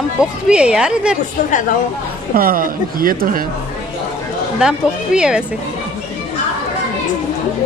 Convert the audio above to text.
पुख्त भी है यार इधर। कुछ तो फायदा हो। हाँ ये तो है, दाम पुख्त भी है वैसे।